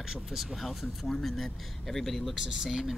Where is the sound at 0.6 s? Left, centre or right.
Centre.